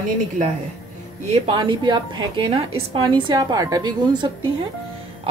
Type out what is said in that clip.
पानी निकला है। ये पानी भी आप फेंके ना, इस पानी से आप आटा भी गूंद सकती हैं।